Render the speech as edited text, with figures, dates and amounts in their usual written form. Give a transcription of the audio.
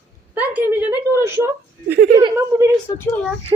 Ben temizlemekle uğraşıyorum. Bir yandan bu beni ıslatıyor ya.